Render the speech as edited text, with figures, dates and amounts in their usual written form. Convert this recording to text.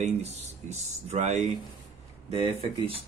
Is dry. The effect is